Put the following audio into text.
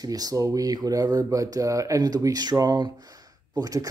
Gonna be a slow week, whatever. But ended the week strong. Booked a